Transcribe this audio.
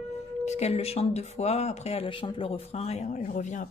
Puisqu'elle le chante deux fois, après elle chante le refrain et elle revient.